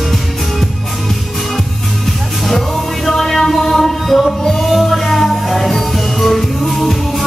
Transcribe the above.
Чому й доля, мов тополя, та й високою.